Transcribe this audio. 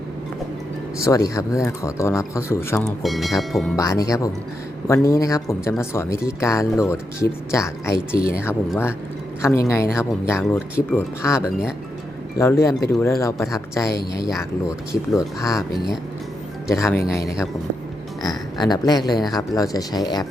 สวัสดีครับเพื่อนขอต้อนรับเข้าสู่ช่องของผมนะครับ ผมบาสนะครับผมวันนี้นะครับผมจะมาสอนวิธีการโหลดคลิปจาก IG นะครับผมว่าทำยังไงนะครับผมอยากโหลดคลิปโหลดภาพแบบเนี้ย เราเลื่อนไปดูแล้วเราประทับใจอย่างเงี้ยอยากโหลดคลิปโหลดภาพอย่างเงี้ย จะทำยังไงนะครับผมอันดับแรกเลยนะครับ เราจะใช้แอป